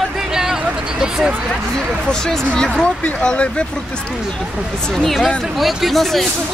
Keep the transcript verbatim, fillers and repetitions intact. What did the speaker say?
Тобто є- фашизм в Європі, але ви протестуєте проти цього, Ні, ми, правильно? ми У нас підтримуємо.